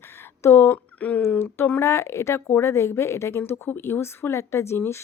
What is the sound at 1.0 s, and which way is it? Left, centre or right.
Speech, left.